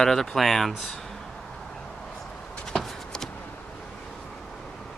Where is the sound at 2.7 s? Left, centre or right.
Centre.